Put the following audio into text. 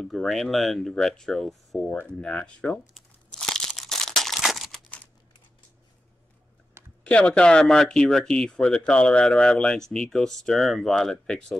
Granlund Retro for Nashville. Cale Makar, marquee rookie for the Colorado Avalanche, Nico Sturm, Violet Pixel